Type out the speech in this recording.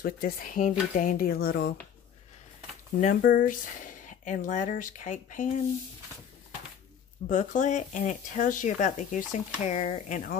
With this handy dandy little numbers and letters cake pan booklet, and it tells you about the use and care and all.